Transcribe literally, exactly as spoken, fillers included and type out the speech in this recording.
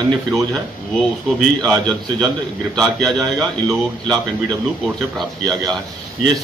अन्य फिरोज है वो उसको भी जल्द से जल्द गिरफ्तार किया जाएगा। इन लोगों के खिलाफ N B W court से प्राप्त किया गया है। ये।